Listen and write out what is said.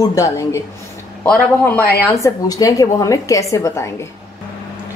डालेंगे। और अब हम अयान से पूछते हैं कि वो हमें कैसे बताएंगे।